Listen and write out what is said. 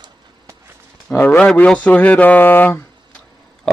All right, we also hit a